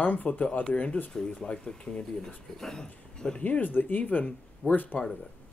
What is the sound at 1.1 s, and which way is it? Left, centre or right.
Speech, left.